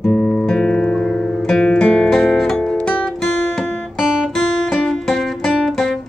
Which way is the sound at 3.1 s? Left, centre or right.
Centre.